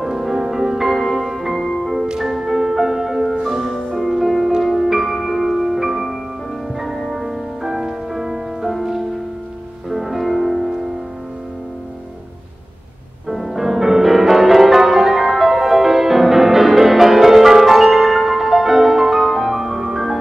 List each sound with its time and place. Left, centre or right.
0.0 s music: centre
1.6 s music: centre
2.1 s music: centre
3.7 s music: centre
7.2 s music: centre
9.8 s music: centre
13.3 s music: centre